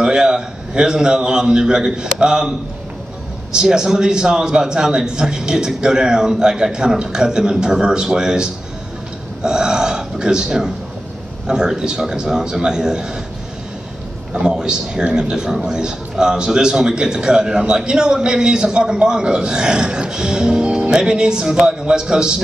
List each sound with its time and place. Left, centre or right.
0.0 s a man's voice: centre
3.5 s a man's voice: centre
14.3 s a man's voice: centre